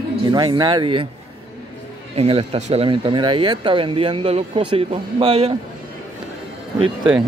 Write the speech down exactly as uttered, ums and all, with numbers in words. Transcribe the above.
Y no hay nadie en el estacionamiento. Mira, ahí está vendiendo los cositos. Vaya. ¿Viste?